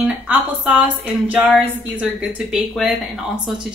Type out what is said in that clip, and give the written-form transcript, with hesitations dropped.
Applesauce in jars. These are good to bake with and also to